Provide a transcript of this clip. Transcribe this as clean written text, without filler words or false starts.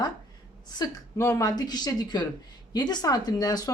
Sık normal dikişle dikiyorum. 7 santimden sonra.